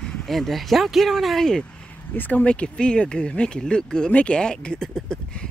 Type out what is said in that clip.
And y'all get on out here. It's gonna make you feel good, make you look good, make you act good.